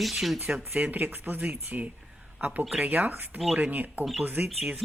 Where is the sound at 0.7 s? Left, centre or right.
Right.